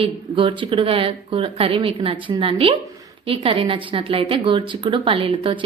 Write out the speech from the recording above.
ఈ గోరుచిక్కుడుకాయ కర్రీ మీకు నచ్చిందండి. ఈ కర్రీ నచ్చినట్లయితే గోరుచిక్కుడు పల్లీలతో.